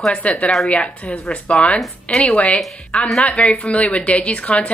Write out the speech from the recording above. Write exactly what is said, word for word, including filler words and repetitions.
Requested that I react to his response. Anyway, I'm not very familiar with Deji's content.